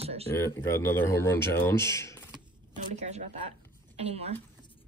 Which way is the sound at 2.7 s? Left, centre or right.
Right.